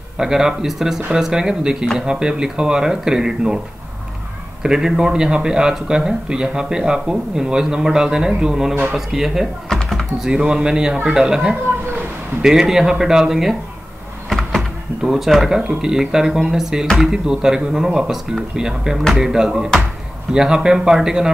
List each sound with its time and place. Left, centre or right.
0.2 s speech: centre
4.6 s speech: centre